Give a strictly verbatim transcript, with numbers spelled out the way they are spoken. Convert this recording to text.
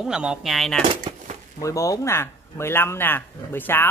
Là một ngày nè, mười bốn nè, mười lăm nè, mười sáu.